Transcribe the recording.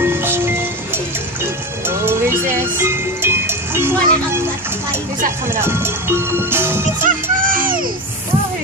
Oh, who's this? Who's that coming up? It's a house! Oh,